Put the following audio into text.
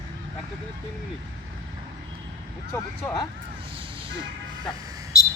একটা জিনিস 3 মিনিট, বুঝছো? বুঝছো? হ্যাঁ, স্টার্ট।